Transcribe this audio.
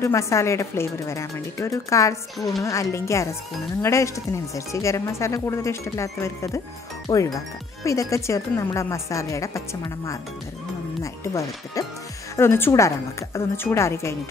ഒരു മസാലയുടെ ഫ്ലേവർ വരാൻ വേണ്ടിയിട്ട് ഒരു 1/4 സ്പൂണ് അല്ലെങ്കിൽ അര സ്പൂണ്, നിങ്ങളുടെ ഇഷ്ടത്തിനനുസരിച്ച്. ഗരം മസാല കൂടുതൽ ഇഷ്ടമില്ലാത്തവർക്കത് ഒഴിവാക്കാം. അപ്പോൾ ഇതൊക്കെ ചേർത്ത് നമ്മൾ ആ മസാലയുടെ പച്ചമണം മാറുന്നത് വരെ നന്നായിട്ട് വറുത്തിട്ട് അതൊന്ന് ചൂടാറാൻ വെക്കുക. അതൊന്ന് ചൂടാറി കഴിഞ്ഞിട്ട്.